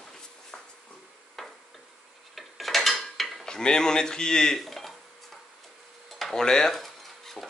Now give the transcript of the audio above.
Je mets mon étrier en l'air pour